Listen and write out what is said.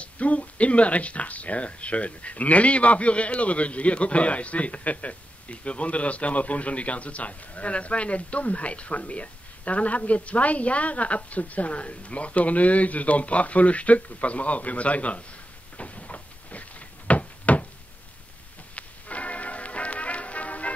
Du immer recht hast. Ja, schön. Nelly war für ihre ältere Wünsche. Hier, guck mal. Ja, ich sehe. Ich bewundere das Grammophon schon die ganze Zeit. Ja, das war eine Dummheit von mir. Daran haben wir 2 Jahre abzuzahlen. Macht doch nichts, das ist doch ein prachtvolles Stück. Pass mal auf. Zeig mal.